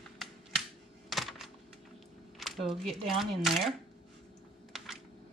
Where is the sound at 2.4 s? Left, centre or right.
Centre.